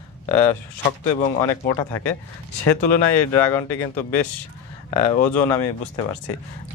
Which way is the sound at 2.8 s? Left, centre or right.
Left.